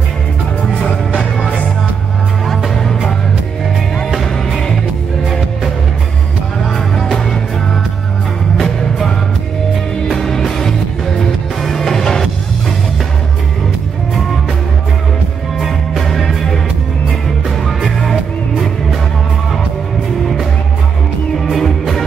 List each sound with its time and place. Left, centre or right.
0.8 s music: centre
6.7 s music: centre
10.0 s music: centre
15.6 s music: centre
17.6 s music: centre
21.5 s music: centre